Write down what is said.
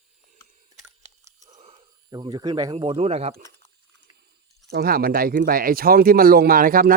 เดี๋ยวผมจะขึ้นไปข้างบนนู้นนะครับ ต้องหาบันไดขึ้นไปไอช่องที่มันลงมานะครับนะ